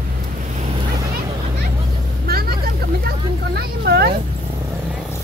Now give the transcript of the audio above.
ꞌMá ꞌnớ, chắng ꞌcọ ꞌmá chắng kin ꞌcọ ꞌnị ꞌmới.